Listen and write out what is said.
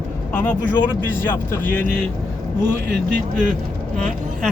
Amma bu yolu biz yaptıq yeni. Bu indi.